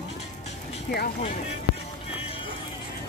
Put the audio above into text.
Here, I'll hold it.